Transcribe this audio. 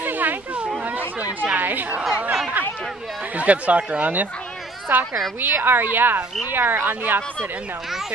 Hi. I'm just feeling shy. You've got soccer on you? Soccer. We are on the opposite end though. We're